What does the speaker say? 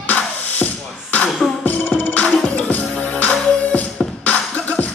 Wah, smooth.